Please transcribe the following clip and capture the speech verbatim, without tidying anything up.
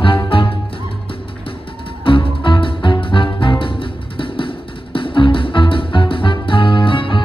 (no speech)